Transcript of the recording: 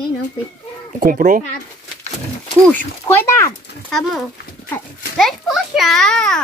Não, foi. Comprou? Puxa, cuidado. Tá bom. Deixa eu puxar.